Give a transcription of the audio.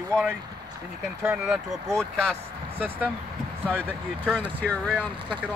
You want to, then you can turn it into a broadcast system so that you turn this here around, click it